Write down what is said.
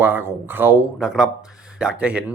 ของเขานะครับ อยากจะเห็น